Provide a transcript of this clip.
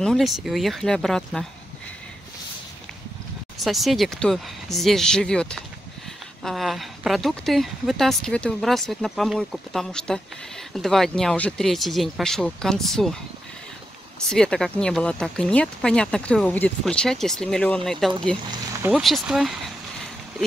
Вернулись и уехали обратно. Соседи, кто здесь живет, продукты вытаскивают и выбрасывают на помойку, потому что 2 дня, уже третий день пошел к концу. Света как не было, так и нет. Понятно, кто его будет включать, если миллионные долги общества.